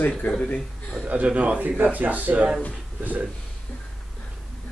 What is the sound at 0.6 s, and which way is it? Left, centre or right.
Speech, centre.